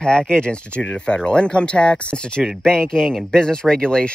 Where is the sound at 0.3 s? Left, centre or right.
Left.